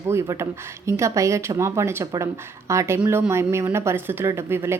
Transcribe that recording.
ఇవ్వటం, ఇంకా పైగా క్షమాపణ చెప్పడం, ఆ టైంలో మేమున్న పరిస్థితుల్లో డబ్బు ఇవ్వలేక.